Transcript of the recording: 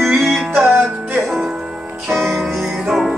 いたくて君の。